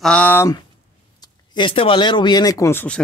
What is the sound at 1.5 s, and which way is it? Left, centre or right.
Speech, left.